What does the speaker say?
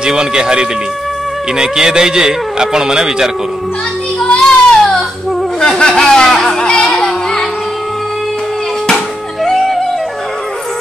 ଜୀବନକେ ହାରିଦେଲି। ଇନେ କିଏ ଦାୟୀ ଯେ ଆପଣମାନେ ବିଚାର କରୁନ୍।